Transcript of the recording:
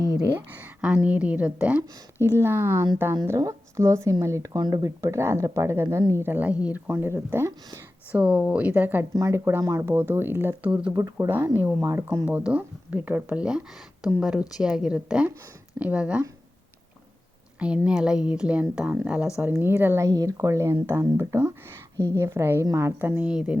ಇರಿ, ಆ ನೀರು ಇರುತ್ತೆ. ಇಲ್ಲ ಅಂತ ಅಂದರೂ ಸ್ಲೋ ಸಿಮ್ಮಲ್ಲಿ ಇಟ್ಕೊಂಡು ಬಿಟ್ಬಿಟ್ರೆ ಅದರ ಪಾಡಿಗೆ ನೀರೆಲ್ಲ ಹೀರ್ಕೊಂಡಿರುತ್ತೆ. ಸೊ ಈ ಥರ ಕಟ್ ಮಾಡಿ ಕೂಡ ಮಾಡ್ಬೋದು, ಇಲ್ಲ ತುರಿದ್ಬಿಟ್ಟು ಕೂಡ ನೀವು ಮಾಡ್ಕೊಬೋದು. ಬೀಟ್ರೋಟ್ ಪಲ್ಯ ತುಂಬ ರುಚಿಯಾಗಿರುತ್ತೆ. ಇವಾಗ ಎಣ್ಣೆ ಎಲ್ಲ ಹೀರಲಿ ಅಂತ ಅಲ್ಲ ಸಾರಿ ನೀರೆಲ್ಲ ಹೀರ್ಕೊಳ್ಳಿ ಅಂತ ಅಂದ್ಬಿಟ್ಟು ಹೀಗೆ ಫ್ರೈ ಮಾಡ್ತಾನೇ ಇದ್ದೀನಿ.